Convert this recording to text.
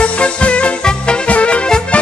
(no speech)